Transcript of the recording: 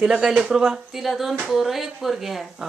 तिला काय लेकरू बा? तिला दोन पोरं एक पोरगी आहे.